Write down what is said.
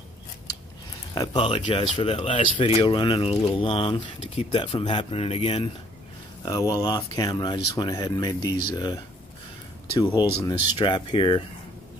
I apologize for that last video running a little long. To keep that from happening again, while off camera, I just went ahead and made these two holes in this strap here.